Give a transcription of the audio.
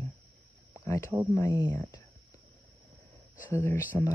I told my aunt. So there's somebody.